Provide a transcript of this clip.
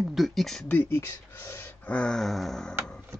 De XDX.